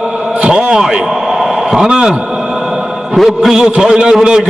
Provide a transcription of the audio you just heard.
Soy. Qani ho'kizi soylar bilan.